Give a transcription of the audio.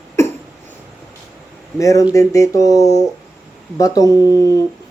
Meron din dito batong.